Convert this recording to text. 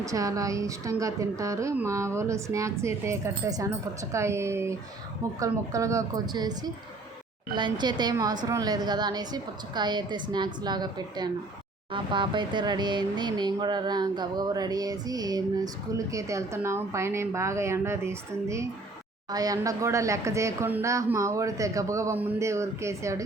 చాలా ఇష్టంగా తింటారు. మా వాళ్ళు స్నాక్స్ అయితే కట్టేశాను. పుచ్చకాయ ముక్కలు ముక్కలుగా కోసేసి, లంచ్ అయితే ఏం అవసరం లేదు కదా అనేసి పుచ్చకాయ అయితే స్నాక్స్ లాగా పెట్టాను. మా పాప అయితే రెడీ అయింది. నేను కూడా గబగబా రెడీ చేసి స్కూల్కి అయితే వెళ్తున్నాము. పైన బాగా ఎండ తీస్తుంది. ఆ ఎండకు కూడా లెక్క చేయకుండా మా వాడితే గబగబా ముందే ఉరికేసాడు.